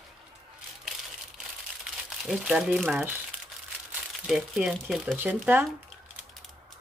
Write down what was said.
Estas limas de 100, 180.